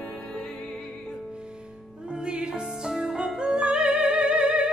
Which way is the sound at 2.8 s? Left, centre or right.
Centre.